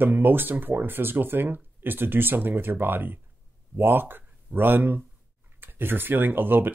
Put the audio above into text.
The most important physical thing is to do something with your body. Walk, run. If you're feeling a little bit